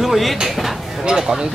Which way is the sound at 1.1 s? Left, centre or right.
Centre.